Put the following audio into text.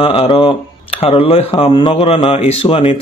aro harolloi ham no gorana issue ani.